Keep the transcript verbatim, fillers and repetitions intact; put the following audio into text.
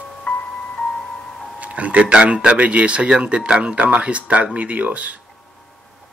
Ante tanta belleza y ante tanta majestad, mi Dios.